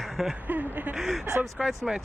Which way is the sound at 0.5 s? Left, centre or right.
Right.